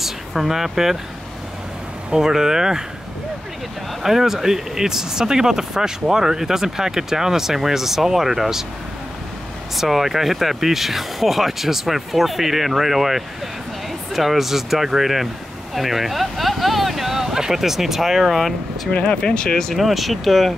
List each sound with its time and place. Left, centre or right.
0.0 s speech: centre
2.0 s speech: centre
4.0 s speech: centre
9.8 s speech: centre
18.9 s speech: left
19.6 s speech: centre